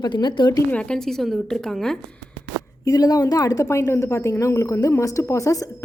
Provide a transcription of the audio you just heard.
பார்த்திங்கன்னா 13 வேகன்சிஸ் வந்து விட்டுருக்காங்க. இதில் தான் வந்து அடுத்த பாயிண்ட் வந்து பார்த்திங்கன்னா உங்களுக்கு வந்து மஸ்ட் பாசஸ்.